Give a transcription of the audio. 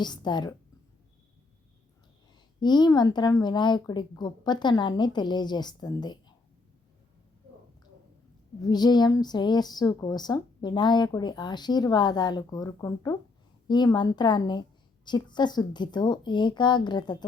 పూజిస్తారు. ఈ మంత్రం వినాయకుడి గొప్పతనాన్ని తెలియజేస్తుంది. విజయం, శ్రేయస్సు కోసం వినాయకుడి ఆశీర్వాదాలు కోరుకుంటూ ఈ మంత్రాన్ని చిత్తశుద్ధితో, ఏకాగ్రతతో.